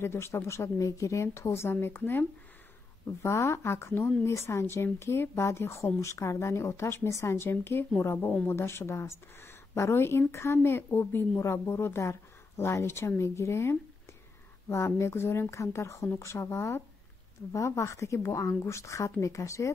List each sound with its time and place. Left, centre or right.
0.0 s a woman's voice: left
3.1 s a woman's voice: left